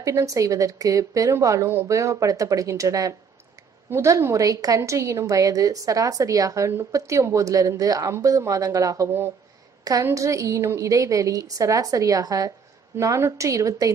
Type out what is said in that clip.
கலப்பினம் செய்வதற்கு பெரும்பாலும் உபயோகப்படுத்தப்படுகின்றன. முதல் முறை கன்று ஈனும் வயது சராசரியாக 39லிருந்து 50 மாதங்களாகவும், கன்று ஈனும் இடைவெளி சராசரியாக 425.